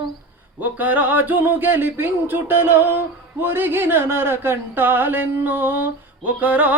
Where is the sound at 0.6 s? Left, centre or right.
Right.